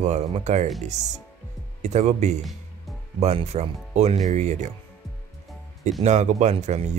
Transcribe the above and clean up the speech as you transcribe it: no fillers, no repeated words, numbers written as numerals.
Well, I'ma correct this. It a go be banned from only radio. It nah go ban from.